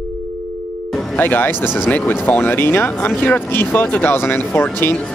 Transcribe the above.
Hi guys, this is Nick with Phone Arena. I'm here at IFA 2014.